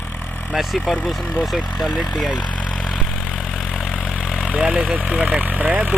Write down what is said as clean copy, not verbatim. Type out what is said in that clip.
Massey Ferguson 241 DI 42 HP का tractor है।